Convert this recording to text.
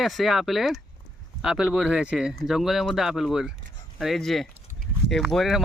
সে apple বইর হয়েছে, জঙ্গলের মধ্যে আপেল বইর। আর এই যে এই বইয়ের।